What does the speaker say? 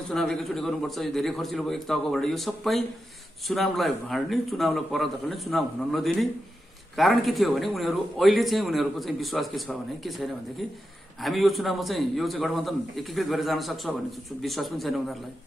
चुनाव एकैचोटि गर्नुपर्छ, यो धेरै खर्चिलो भयो एक तहको भनेर यो सबै चुनावलाई भाँड्ने, चुनावलाई पर धकेल्ने, चुनाव हुन नदिने कारण के थियो भने उनीहरू अहिले चाहिँ उनीहरूको चाहिँ विश्वास के छ भने के छैन भनेदेखि हामी यो चुनावमा चाहिँ यो चाहिँ गठबन्धन एकीकृत भएर जान सक्छ भन्ने विश्वास पनि छैन उनीहरूलाई।